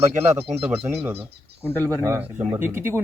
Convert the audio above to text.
केला आता कुंट भरचं निघलो होतं. क्विंटल भर निघालं. हे 100 किलो. किती?